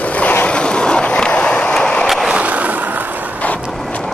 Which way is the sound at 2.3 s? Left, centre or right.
Right.